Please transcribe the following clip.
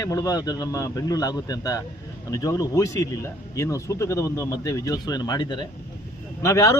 ಮುಳಬಾಗಿಲು ನಮ್ಮ ಬೆಂಗಳೂರಲ್ಲಿ ಆಗುತ್ತೆ ಅಂತ ನಾನು ನಿಜವಾಗ್ಲೂ ಊಹಿಸಿ ಇರಲಿಲ್ಲ. ಏನು ಸೂತಕದ ಒಂದು ಮಧ್ಯೆ ವಿಜಯೋತ್ಸವ ಏನು ಮಾಡಿದ್ದಾರೆ. ನಾವ್ಯಾರು.